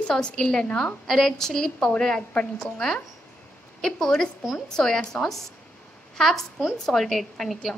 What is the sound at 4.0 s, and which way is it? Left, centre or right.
A woman's voice, centre.